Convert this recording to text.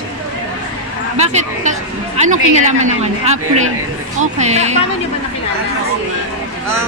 Bakit? Anong kinalaman ng ano? Ah, pre. Okay. Paano niyo ba nakilala?